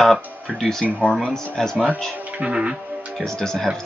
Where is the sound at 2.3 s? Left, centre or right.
Right.